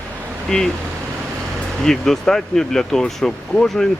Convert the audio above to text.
І їх достатньо для того, щоб кожен